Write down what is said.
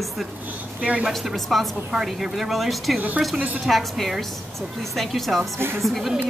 Is very much the responsible party here, but there's two. The first one is the taxpayers, so please thank yourselves because we wouldn't be